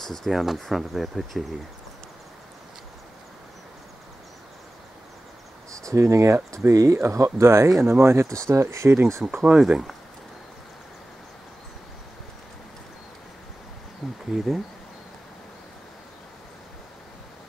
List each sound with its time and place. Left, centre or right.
0.0 s speech: centre
5.9 s speech: right
9.2 s speech: centre
14.0 s speech: centre